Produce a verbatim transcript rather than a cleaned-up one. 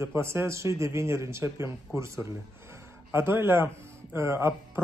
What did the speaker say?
Deplasez și de vineri începem cursurile. A doilea,